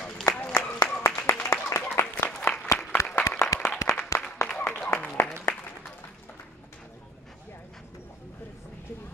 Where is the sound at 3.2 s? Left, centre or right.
Left.